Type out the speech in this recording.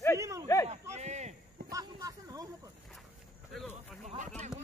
Ei, ei. Não passa, não passa não, rapaz.